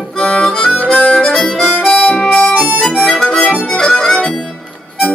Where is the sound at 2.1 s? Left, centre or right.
Centre.